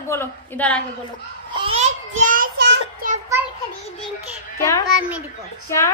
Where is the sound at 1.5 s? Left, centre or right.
Right.